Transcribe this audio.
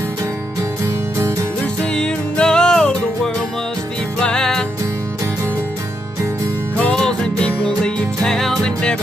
Lucy, you know the world must be flat, causing people leave town they never.